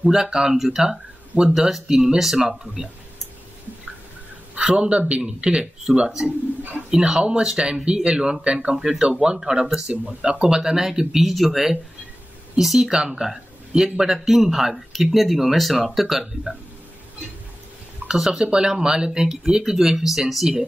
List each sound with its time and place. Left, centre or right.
0.1 s speech: centre
4.6 s speech: right
6.9 s speech: centre
10.4 s speech: centre
18.0 s speech: centre